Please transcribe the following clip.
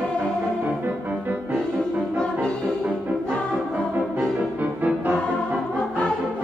みはみんなのみ。